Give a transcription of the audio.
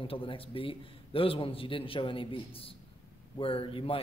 Until the next beat. Those ones you didn't show any beats, where you might.